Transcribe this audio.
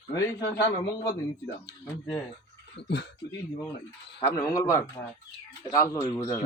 এই সামনে মঙ্গলবার দিন ছিলাম। সামনে মঙ্গলবার। কাল তো হইব।